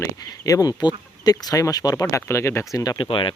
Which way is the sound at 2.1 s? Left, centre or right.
Left.